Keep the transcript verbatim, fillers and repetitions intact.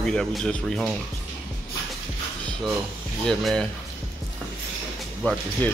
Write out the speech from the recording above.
That we just rehomed. So yeah, man, about to hit.